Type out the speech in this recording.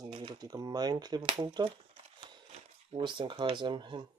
Wieder die Gemeinklebepunkte. Wo ist denn KSM hin?